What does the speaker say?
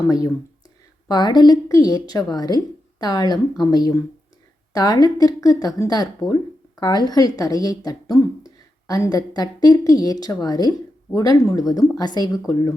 அமையும். பாடலுக்கு ஏற்றவாறு தாளம் அமையும். தாளத்திற்கு தகுந்தாற்போல் கால்கள் தரையை தட்டும். அந்த தட்டிற்கு ஏற்றவாறு உடல் முழுவதும் அசைவு கொள்ளும்.